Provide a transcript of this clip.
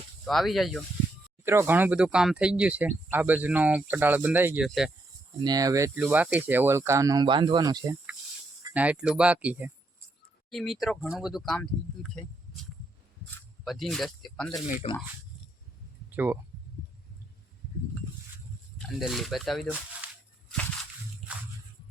તો આવી જાજો. મિત્રો, ઘણું બધું કામ થઈ ગયું છે. આ બાજુનો પડાળ બંધાઈ ગયો છે અને હવે એટલું બાકી છે, ઓલકાનું બાંધવાનું છે ને એટલું બાકી છે. મિત્રો, ઘણું બધું કામ થઈ ગયું છે બધી 10થી 15 મિનિટમાં. જુઓ, અંદરલી બતાવી દઉં.